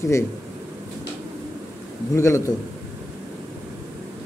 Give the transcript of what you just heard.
কিরে, ভুল গেল তো।